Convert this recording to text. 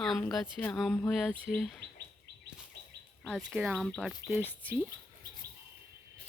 আম গাছে আম হয়ে আছে। আজকের আম পাড়তে এসছি।